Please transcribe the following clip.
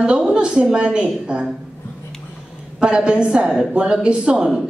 Cuando uno se maneja para pensar con lo que son